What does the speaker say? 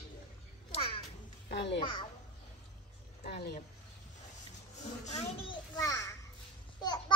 ตาเหล็บ ตาเหล็บ